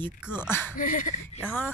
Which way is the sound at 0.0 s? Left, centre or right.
Centre.